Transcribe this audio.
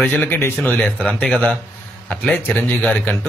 ప్రజలకే డెసిషన్ వదిలేస్తారు, అంతే కదా. అట్లే చిరంజీవి గారికంటూ.